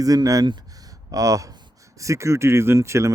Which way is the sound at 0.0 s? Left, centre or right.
Right.